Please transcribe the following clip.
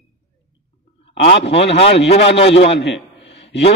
आप होनहार युवा नौजवान हैं। युवा।